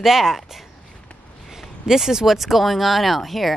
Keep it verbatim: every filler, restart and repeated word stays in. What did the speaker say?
That. This is what's going on out here.